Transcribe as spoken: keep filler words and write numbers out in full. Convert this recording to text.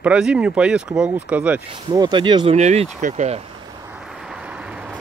Про зимнюю поездку могу сказать. Ну вот одежда у меня, видите, какая.